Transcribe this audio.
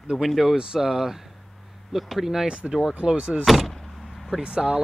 The windows look pretty nice. The door closes pretty solid.